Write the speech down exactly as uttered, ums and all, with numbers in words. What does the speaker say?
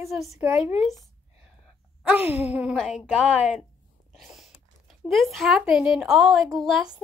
Subscribers? Oh my god. This happened in all like less